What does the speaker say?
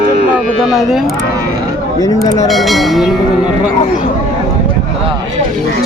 ఇది? 8.5. 8.5.